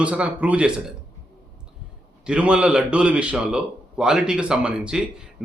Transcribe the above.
Prove చేశాడు. అది తిరుమల లడ్డూల విషయంలో క్వాలిటీకి సంబంధించి.